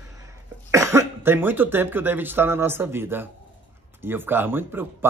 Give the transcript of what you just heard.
Tem muito tempo que o David está na nossa vida. E eu ficava muito preocupado.